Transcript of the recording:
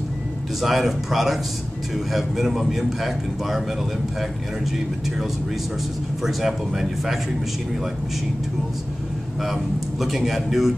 Design of products to have minimum impact, environmental impact, energy, materials and resources. For example, manufacturing machinery like machine tools. Looking at new